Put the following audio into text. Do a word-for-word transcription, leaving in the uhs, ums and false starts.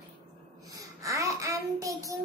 I am taking.